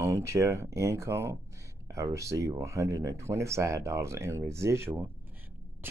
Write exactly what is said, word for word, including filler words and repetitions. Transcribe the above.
Armchair income, I received one hundred twenty-five dollars in residual.